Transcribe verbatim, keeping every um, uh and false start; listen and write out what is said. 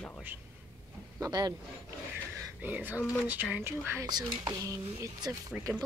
dollars. Not bad. And someone's trying to hide something. It's a freaking